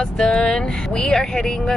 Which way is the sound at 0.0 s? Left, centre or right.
Centre.